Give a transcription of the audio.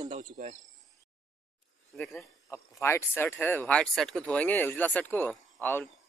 गंदा हो चुका है। देख रहे हैं, अब वाइट शर्ट है, वाइट शर्ट को धोएंगे, उजला शर्ट को, और।